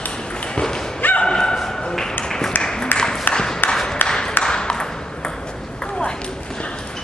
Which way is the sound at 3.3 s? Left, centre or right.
Left.